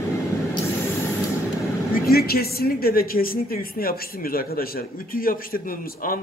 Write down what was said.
Ütüyü kesinlikle ve kesinlikle üstüne yapıştırmıyoruz arkadaşlar. Ütüyü yapıştırdığımız an